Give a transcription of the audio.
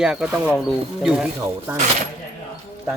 ยากก็ต้องลองดู อยู่ที่เขาตั้ง